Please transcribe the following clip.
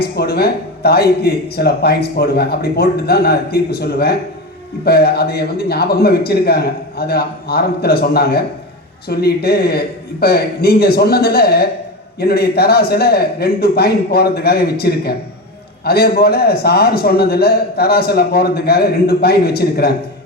போடுவேன், தாய்க்கு சில பாயிண்ட்ஸ் போடுவேன். அப்படி போட்டுட்டு தான் நான் தீர்ப்பு சொல்லுவேன். இப்போ அதை வந்து ஞாபகமாக வச்சுருக்காங்க. அதை ஆரம்பத்தில் சொன்னாங்க. சொல்லிட்டு இப்போ நீங்கள் சொன்னதில் என்னுடைய தராசில் 2 பாயிண்ட் போகிறதுக்காக வச்சுருக்கேன். அதே போல் சார் சொன்னதில் தராசில் போகிறதுக்காக 2 பாயிண்ட் வச்சுருக்கிறேன்.